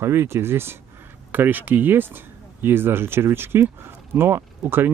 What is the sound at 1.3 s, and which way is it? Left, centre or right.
Speech, right.